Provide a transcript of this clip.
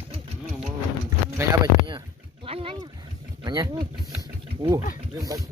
Nanya apa nanya? Nanya.